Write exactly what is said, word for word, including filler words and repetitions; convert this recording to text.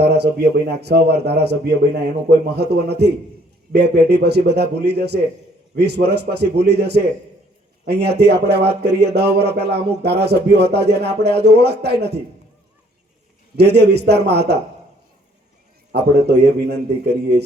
ધારાસભ્ય બન્યા, છ વાર ધારાસભ્ય બન્યા, એનું કોઈ મહત્વ નથી. બે પેઢી પછી બધા ભૂલી જશે, વીસ વર્ષ પછી ભૂલી જશે. અહીંયાથી આપણે વાત કરીએ, દસ વર્ષ પહેલા અમુક ધારાસભ્યો હતા જેને આપણે આજે ઓળખતાય નથી, જે જે વિસ્તારમાં હતા. આપણે તો એ વિનંતી કરીએ.